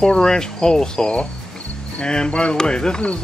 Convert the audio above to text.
Quarter-inch hole saw. And by the way, this is